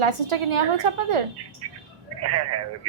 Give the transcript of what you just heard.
লাইসেন্সটা কি নেওয়া হয়েছে আপনাদের? হ্যাঁ।